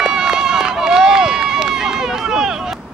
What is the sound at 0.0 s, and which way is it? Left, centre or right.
Run, centre.